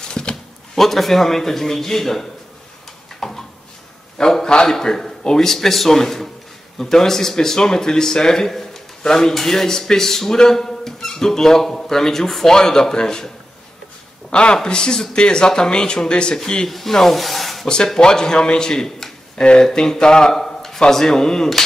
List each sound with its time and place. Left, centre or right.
0.1 s a sound: left
0.7 s speech: centre
3.2 s a sound: centre
4.6 s speech: centre
14.3 s speech: left
16.6 s speech: centre
17.9 s speech: centre